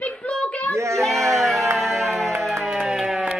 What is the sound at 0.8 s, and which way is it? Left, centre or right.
Speech, right.